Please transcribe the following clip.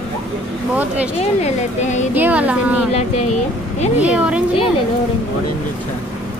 बहुत वेस्ट। ये ले लेते हैं, ये वाला, हाँ। नीला चाहिए। ये ऑरेंज। ये ले लो, ऑरेंज। ऑरेंज अच्छा।